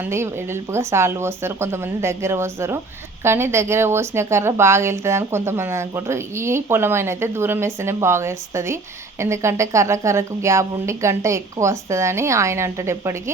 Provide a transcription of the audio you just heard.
వెడల్పుగా సాళ్ళు పోస్తారు, కొంతమంది దగ్గర పోస్తారు. కానీ దగ్గర పోసిన కర్ర బాగా వెళ్తుంది అని కొంతమంది అనుకుంటారు. ఈ పొలం అయితే దూరం వేస్తేనే బాగా వేస్తుంది, ఎందుకంటే కర్ర కర్రకు గ్యాప్ ఉండి గంట ఎక్కువ వస్తుంది అని ఆయన అంటాడు ఎప్పటికీ.